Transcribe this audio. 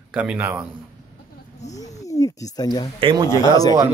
caminaban. Aquí están ya. Hemos llegado al